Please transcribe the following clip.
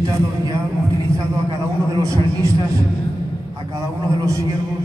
Y ha utilizado a cada uno de los salmistas, a cada uno de los siervos.